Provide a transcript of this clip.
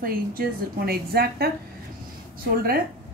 Inches இருக்கும். நான் எக்ஸாக்டாக சொல்கிறேன்.